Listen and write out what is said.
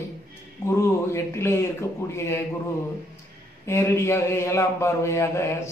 குரு எட்டிலே இருக்கக்கூடிய குரு நேரடியாக ஏழாம் பார்வையாக.